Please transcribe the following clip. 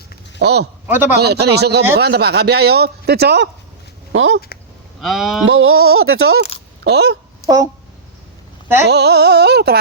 Oh. Oh, tapaka, kaniso ka bukan, tapaka biya, oh. Tetso? Oh? Baw, oh, tetso? Oh? Oh. Te? Oo, oo, oo,